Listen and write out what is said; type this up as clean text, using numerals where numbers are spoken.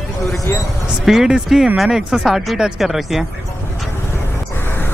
Speed इसकी मैंने 160 ही touch कर रखी है।